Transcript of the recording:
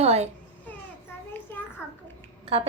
হয়? কাপে।